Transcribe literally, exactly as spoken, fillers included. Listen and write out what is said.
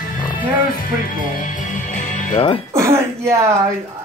Yeah, it was pretty cool. Yeah? Yeah, I,